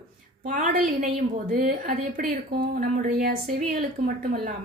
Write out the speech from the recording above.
பாடல் இணையும் போது அது எப்படி இருக்கும்? நம்முடைய செவிகளுக்கு மட்டுமல்லாமல்.